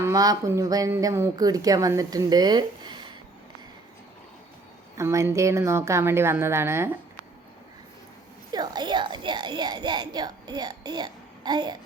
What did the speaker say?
അമ്മ കുഞ്ഞുപ്പന്റെ മൂക്ക് പിടിക്കാൻ വന്നിട്ടുണ്ട്. അമ്മ എന്ത് ചെയ്യണം നോക്കാൻ വേണ്ടി വന്നതാണ്.